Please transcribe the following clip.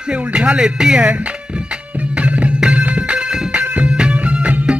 से उलझा लेती है।